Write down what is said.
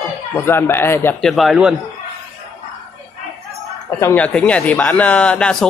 Một gian bể đẹp tuyệt vời luôn. Ở trong nhà kính này thì bán đa số.